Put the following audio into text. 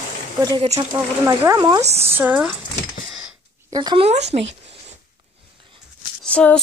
Go take a trip over to my grandma's, so you're coming with me. So.